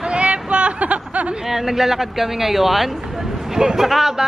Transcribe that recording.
Ang epa! Ayan, naglalakad kami ngayon. Sa kahaba.